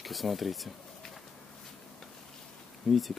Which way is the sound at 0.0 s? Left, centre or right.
Centre.